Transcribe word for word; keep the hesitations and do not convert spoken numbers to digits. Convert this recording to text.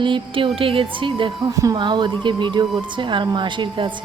লিফটে উঠে গেছি, দেখো মা ওদিকে ভিডিও করছে আর মাসির কাছে।